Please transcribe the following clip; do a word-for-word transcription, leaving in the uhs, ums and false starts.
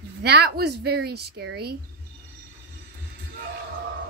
That was very scary.